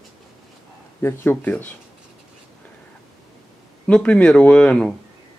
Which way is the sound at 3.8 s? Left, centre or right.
Centre.